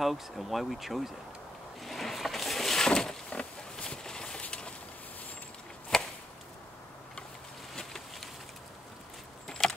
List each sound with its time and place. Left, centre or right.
0.0 s speech: centre
1.8 s vehicle: centre
3.3 s a sound: centre
5.9 s chop: centre
7.7 s insect: centre
9.5 s a sound: centre